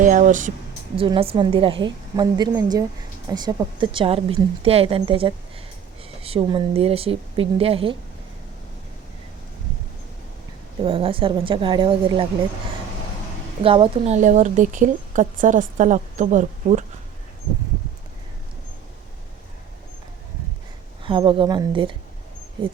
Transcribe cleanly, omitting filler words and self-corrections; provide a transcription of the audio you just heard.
यावर्षी जुनंच मंदिर आहे. मंदिर म्हणजे अशा फक्त चार भिंती आहेत आणि त्याच्यात शिवमंदिर अशी पिंडी आहे. हे बघा, सर्वांच्या गाड्या वगैरे लागल्यात. गावातून आल्यावर देखील कच्चा रस्ता लागतो भरपूर. हा बघा मंदिर.